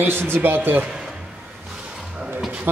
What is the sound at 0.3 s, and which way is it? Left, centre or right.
Speech, right.